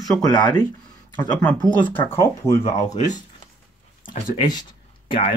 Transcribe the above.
Schokoladig, als ob man pures Kakaopulver auch isst. Also echt geil.